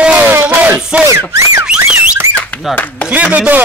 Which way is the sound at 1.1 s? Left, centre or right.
Right.